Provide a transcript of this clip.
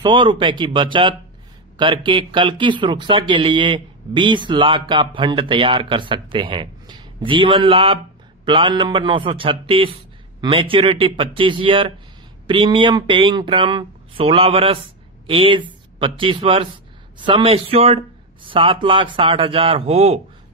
100 रुपए की बचत करके कल की सुरक्षा के लिए 20 लाख का फंड तैयार कर सकते हैं। जीवन लाभ plan number 936, maturity 25 year, premium paying term 16 वर्ष, एज 25 वर्ष, सम एश्योर्ड 7,60,000 हो।